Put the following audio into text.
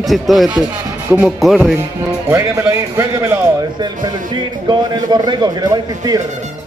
Todo este, cómo corren. Juéguemelo ahí, juéguemelo. Es el peluchín con el borrego que le va a insistir.